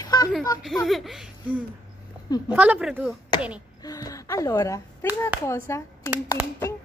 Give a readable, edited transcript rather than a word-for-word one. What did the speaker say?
Fallo pure tu, tieni. Allora, prima cosa, ting ting ting.